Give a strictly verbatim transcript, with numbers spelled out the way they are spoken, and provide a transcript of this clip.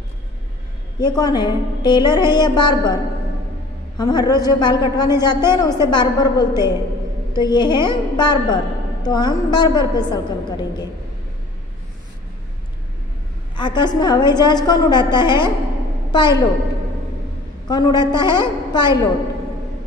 ये कौन है? टेलर है या बार्बर? हम हर रोज़ जो बाल कटवाने जाते हैं ना, उसे बार्बर बोलते हैं। तो ये है बार्बर, तो हम बार्बर पे सर्कल करेंगे। आकाश में हवाई जहाज कौन उड़ाता है? पायलट। कौन उड़ाता है? पायलट।